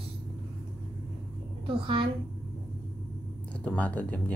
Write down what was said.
Tuhan. Satu mata diam-diam.